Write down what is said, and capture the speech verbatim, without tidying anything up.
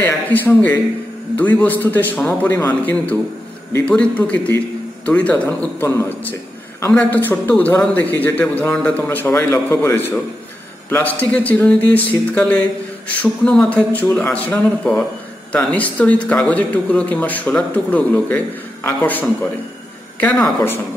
একই সঙ্গে দুই বস্তুতে সমপরিমাণ কিন্তু বিপরীত প্রকৃতির তড়িৎ আধান উৎপন্ন হচ্ছে। আমরা একটা ছোট্ট উদাহরণ দেখি, যেটা উদাহরণটা তোমরা সবাই লক্ষ্য করেছো। প্লাস্টিকের চিরুনি দিয়ে শীতকালে শুকনো মাথার চুল আঁচড়ানোর পর তা নিস্তড়িত কাগজের টুকরো কিংবা শোলার টুকরোগুলোকে আকর্ষণ করে। কেন আকর্ষণ?